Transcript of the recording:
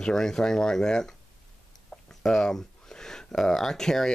Or anything like that. I carry